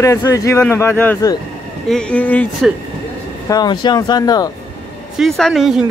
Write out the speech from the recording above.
9:47的发车是111次，开往象山的730型。